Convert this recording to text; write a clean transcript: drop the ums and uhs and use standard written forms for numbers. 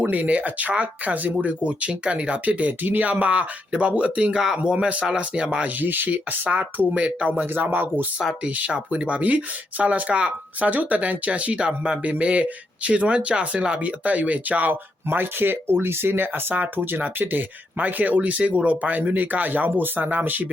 အနေနဲ့အခြားခံစစ်မှူးတွေကိုချဉ်းကပ်နေတာဖြစ်တယ်။ဒီနေရာမှာလီဗာပူးအသင်းကမိုဟာမက်ဆာလာနေရာမှာရေရှည်အစားထိုးမဲ့တောင်ပံကစားသမားကိုစတင်ရှာဖွေနေပါပြီ။ဆာလာကစာချုပ်သက်တမ်းကျန်ရှိတာမှန်ပေမဲ့ခြေစွမ်းကျဆင်းလာပြီးအသက်အရွယ်ကြောင့်မိုက်ကယ်အိုလီဆေးနဲ့အစားထိုးချင်တာဖြစ်တယ်။မိုက်ကယ်အိုလီဆေးကိုတော့ဘိုင်ယန်မြူနစ်ကရောင်းဖို့ဆန္ဒမရှိ။